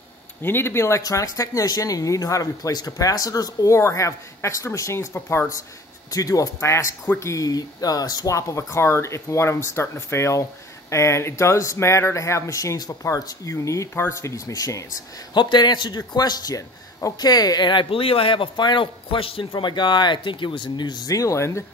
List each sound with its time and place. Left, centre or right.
0.4 s speech: left
1.0 s speech: left
3.7 s speech: left
6.0 s speech: left
15.3 s a man's voice: left